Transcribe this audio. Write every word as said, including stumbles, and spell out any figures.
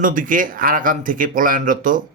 অন্যদিকে আরাকান থেকে পলায়নরত।